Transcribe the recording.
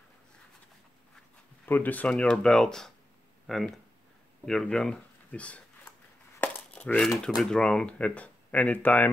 Put this on your belt and your gun is ready to be drawn at any time.